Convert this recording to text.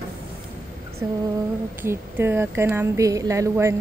So kita akan ambil laluan.